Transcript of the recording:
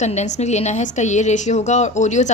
Condense milk लेना है, इसका ये रेशियो होगा। और ओरियोज।